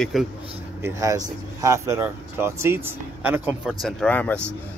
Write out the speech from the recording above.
Vehicle. It has half leather cloth seats and a comfort center armrest.